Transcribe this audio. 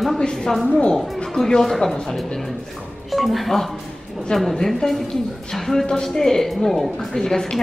山口さんも副業とかもされてるんですか？してます。あ、じゃあもう全体的に社風としてもう各自が好きな。